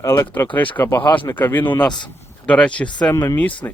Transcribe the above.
Електрокришка багажника. Він у нас, до речі, семимісний.